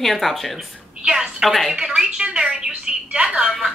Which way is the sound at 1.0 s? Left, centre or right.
Right.